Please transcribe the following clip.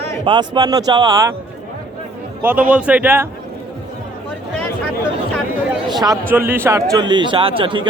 55 চাওয়া। কত বলছে এটা? 47, 48। আচ্ছা ঠিক।